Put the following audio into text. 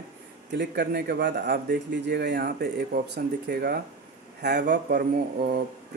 Click करने के बाद आप देख लीजिएगा यहाँ पे एक ऑप्शन दिखेगा have a.